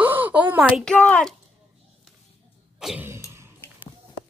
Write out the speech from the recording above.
Oh my god!